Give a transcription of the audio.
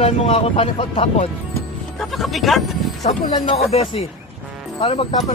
Mo nga ako paano pagtapon. Napakabigat! Sampulan mo ako, Bessie. Para magtapon.